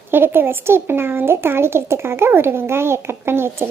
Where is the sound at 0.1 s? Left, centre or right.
Right.